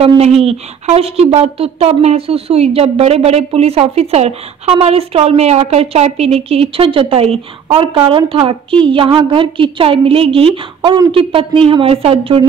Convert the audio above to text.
कम नहीं। हर्ष की बात तो तब महसूस हुई जब बड़े बड़े पुलिस ऑफिसर हमारे स्टॉल में आकर चाय पीने की इच्छा जताई और कारण था कि यहाँ घर की चाय मिलेगी और उनकी पत्नी हमारे साथ जुड़ने।